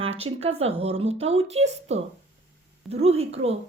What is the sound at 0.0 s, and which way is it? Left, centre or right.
Speech, right.